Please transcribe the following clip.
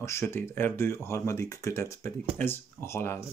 A Sötét Erdő, a harmadik kötet pedig ez, a Halál.